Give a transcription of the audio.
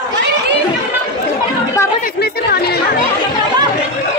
पापा सच में से पानी नहीं।